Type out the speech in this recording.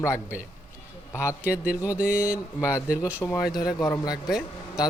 রাখবে, ভাতকে দীর্ঘদিন বা দীর্ঘ সময় ধরে গরম রাখবে।